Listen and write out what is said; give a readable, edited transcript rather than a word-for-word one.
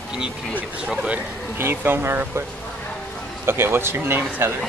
Can you get this real quick? Can you film her real quick? Okay, what's your name, Heather?